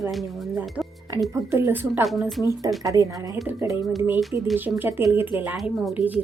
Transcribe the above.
सगळा निघून जातो आणि फक्त लसूण टाकूनच मी तडका देणार आहे. तर कढईमध्ये मी 1 ते 1.5 चमचा तेल घेतलेला आहे. मोहरी, जिरं.